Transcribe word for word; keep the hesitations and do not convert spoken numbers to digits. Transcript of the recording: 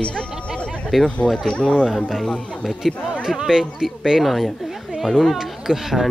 Bé mà hồi thì luôn bảy bảy tiếp tiếp bé tiếp bé nó nhỉ, họ luôn cứ hàng.